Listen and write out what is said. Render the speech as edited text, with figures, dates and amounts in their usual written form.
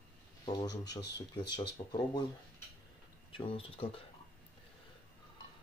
Положим сейчас супец. Сейчас попробуем. Что у нас тут как?